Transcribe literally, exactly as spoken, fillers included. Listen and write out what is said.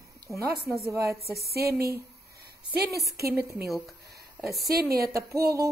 У нас называется semi, semi-skimmed milk. Semi — это полу.